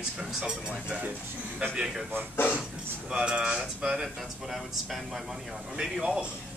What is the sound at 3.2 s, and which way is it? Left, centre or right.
Speech, centre.